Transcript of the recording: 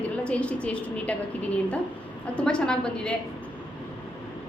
Chain stitch ಎಷ್ಟು ನೀಟಾಗಿ ಹಾಕಿದ್ದೀನಿ ಅಂತ. ಅದು ತುಂಬ ಚೆನ್ನಾಗಿ ಬಂದಿದೆ.